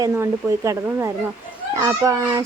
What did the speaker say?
എന്നുകൊണ്ട് പോയി കിടന്നതായിരുന്നു. അപ്പോൾ.